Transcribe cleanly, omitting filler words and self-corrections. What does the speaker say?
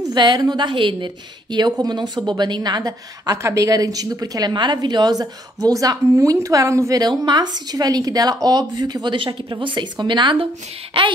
Inverno da Renner. E eu, como não sou boba nem nada, acabei garantindo porque ela é maravilhosa. Vou usar muito ela no verão, mas se tiver link dela, óbvio que eu vou deixar aqui pra vocês, combinado? É